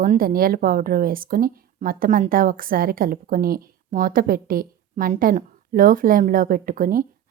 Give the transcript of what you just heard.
ధనియాల పౌడర్ వేసుకుని మొత్తం అంతా ఒకసారి కలుపుకొని మూత పెట్టి మంటను లో ఫ్లేమ్లో పెట్టుకుని.